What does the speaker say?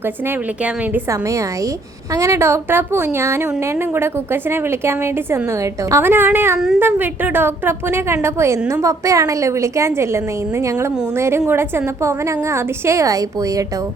കുക്കച്ചനെ വിളിക്കാൻ വേണ്ടി സമയമായി. അങ്ങനെ ഡോക്ടർ അപ്പു ഞാനും ഉണ്ണേണ്ണും കൂടെ കുക്കച്ചനെ വിളിക്കാൻ വേണ്ടി ചെന്നു കേട്ടോ. അവനാണെ അന്തം വിട്ടു ഡോക്ടർ അപ്പുവിനെ കണ്ടപ്പോൾ. എന്നും പപ്പയാണല്ലോ വിളിക്കാൻ ചെല്ലുന്നത്. ഇന്ന് ഞങ്ങൾ മൂന്നുപേരും കൂടെ ചെന്നപ്പോൾ അവനങ്ങ് അതിശയമായി പോയി കേട്ടോ.